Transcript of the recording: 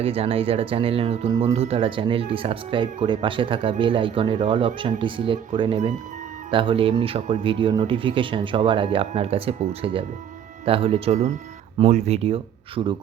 আগে জানাই, যারা চ্যানেলে নতুন বন্ধু তারা চ্যানেলটি সাবস্ক্রাইব করে পাশে থাকা বেল আইকনের অল অপশানটি সিলেক্ট করে নেবেন, তাহলে এমনি সকল ভিডিও নোটিফিকেশান সবার আগে আপনার কাছে পৌঁছে যাবে। তাহলে চলুন মূল ভিডিও শুরু।